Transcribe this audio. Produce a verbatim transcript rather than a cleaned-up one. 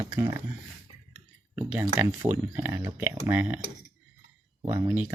ข้างหลัง ลูกยางกันฝุ่นอ่าเราแกะออกมาฮะ วางไว้นี่